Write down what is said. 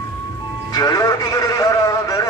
Jalur 3 dari arah barat.